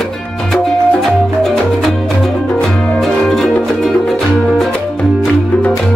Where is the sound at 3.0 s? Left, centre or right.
Centre.